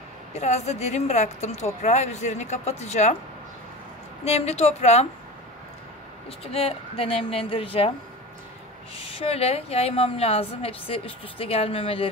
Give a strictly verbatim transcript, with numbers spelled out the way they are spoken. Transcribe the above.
Biraz da derin bıraktım toprağı. Üzerini kapatacağım. Nemli toprağım. Üstüne de nemlendireceğim. Şöyle yaymam lazım. Hepsi üst üste gelmemeleri.